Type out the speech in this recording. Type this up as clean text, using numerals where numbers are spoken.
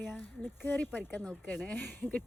ഒന്ന് കയറി പറിക്കാൻ നോക്കുകയാണ്.